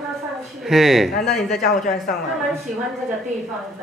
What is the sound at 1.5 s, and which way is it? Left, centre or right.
Speech, left.